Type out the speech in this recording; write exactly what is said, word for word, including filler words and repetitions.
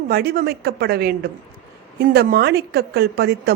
வடிவமைக்கப்பட வேண்டும். இந்த மாணிக்கக்கல் பதித்த.